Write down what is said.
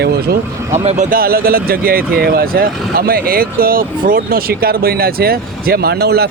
આવ્યો છું. અમે બધા અલગ અલગ જગ્યાએથી આવ્યા છે. અમે એક ફ્રોડનો શિકાર બન્યા છે, જે માનવ.